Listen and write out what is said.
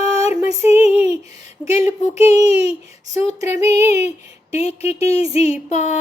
Pharmacy గెలుపుకి సూత్రమే take it easy.